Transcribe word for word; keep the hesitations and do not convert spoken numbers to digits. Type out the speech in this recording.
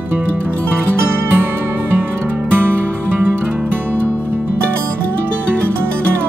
(no speech)